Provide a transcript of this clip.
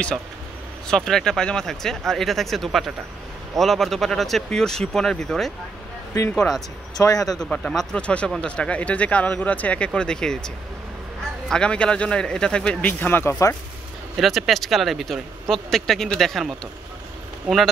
সফটের একটা পায়জামা থাকছে। আর এটা থাকছে দোপাট্টাটা, অল ওভার দোপাট্টাটা হচ্ছে পিওর শিফনের ভিতরে প্রিন্ট করা আছে, 6 হাতের দোপাট্টা, মাত্র 650 টাকা। এটার যে কালারগুলো আছে এক এক করে দেখিয়ে দিচ্ছি। আগামী কালার জন্য এটা থাকবে বিগ ধামাক অফার। এটা হচ্ছে পেস্ট কালারের ভিতরে, প্রত্যেকটা কিন্তু দেখার মতো। ওনাটা।